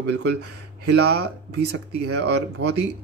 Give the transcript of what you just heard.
बिल्कुल हिला भी सकती है और बहुत ही।